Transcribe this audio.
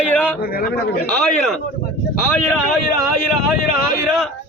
1000 1000 1000 1000 1000 1000.